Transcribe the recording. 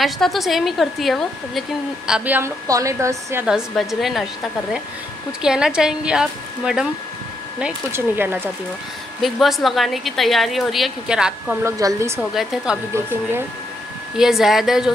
नाश्ता तो सेम ही करती है वो, लेकिन अभी हम लोग 9:45 या 10 बज रहे हैं, नाश्ता कर रहे हैं। कुछ कहना चाहेंगी आप मैडम? नहीं, कुछ नहीं कहना चाहती वो। बिग बॉस लगाने की तैयारी हो रही है क्योंकि रात को हम लोग जल्दी सो गए थे, तो अभी देखेंगे। ये जैद है जो।